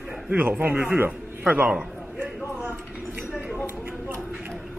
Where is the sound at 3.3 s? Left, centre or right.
Right.